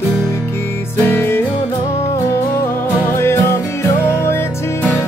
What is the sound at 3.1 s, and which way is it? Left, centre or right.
Music, left.